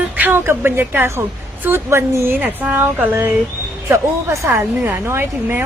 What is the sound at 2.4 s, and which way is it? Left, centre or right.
Speech, right.